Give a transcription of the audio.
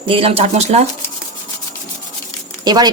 দিয়ে দিলাম চাট মশলা। এবার।